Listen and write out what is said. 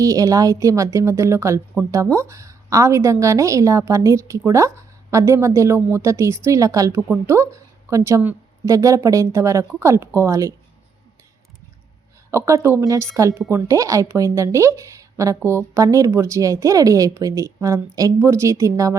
ఎలా అయితే మధ్య మధ్యలో కలుపుకుంటామో ఆ విధంగానే ఇలా పన్నీర్కి కూడా మధ్య మధ్యలో మూత తీస్తూ ఇలా కలుపుకుంటూ కొంచెం దగ్గర పడేంత వరకు కలుపుకోవాలి. ఒక 2 మినిట్స్ కలుపుకుంటే అయిపోయిందండి. మనకు పన్నీర్ బుర్జీ అయితే రెడీ అయిపోయింది. మనం ఎగ్ బుర్జీ తిన్నామంటే.